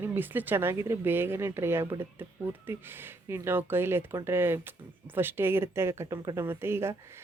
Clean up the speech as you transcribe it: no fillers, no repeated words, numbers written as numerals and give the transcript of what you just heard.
ಬಿಸಿಲು ಚೆನ್ನಾಗಿದ್ದರೆ ಬೇಗನೆ ಡ್ರೈ ಆಗಿಬಿಡುತ್ತೆ ಪೂರ್ತಿ. ನಾವು ಕೈಲಿ ಎತ್ಕೊಂಡ್ರೆ ಫಸ್ಟ್ ಹೇಗಿರುತ್ತೆ ಕಟಮ್ ಕಟಮ್, ಮತ್ತು ಈಗ.